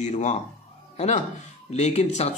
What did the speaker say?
जीरवा, है ना। लेकिन 700।